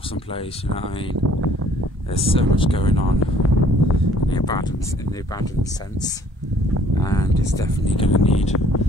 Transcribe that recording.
Awesome place, you know what I mean? There's so much going on in the abandoned sense, and it's definitely going to need